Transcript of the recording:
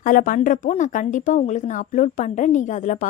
அதில் பண்ணுறப்போ நான் கண்டிப்பாக உங்களுக்கு நான் அப்லோட் பண்ணுறேன். நீங்கள் அதில்.